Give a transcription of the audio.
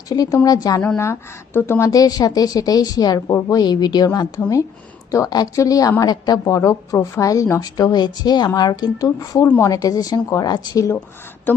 Actually তোমরা জানো না, তো তোমাদের সাথে সেটাই শেয়ার করব এই ভিডিওর মাধ্যমে। তো অ্যাকচুয়ালি আমার একটা বড় প্রোফাইল নষ্ট হয়েছে, আমার কিন্তু ফুল মনিটাইজেশন করা ছিল। তো।